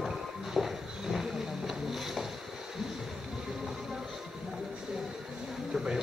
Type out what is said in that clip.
Что, поем?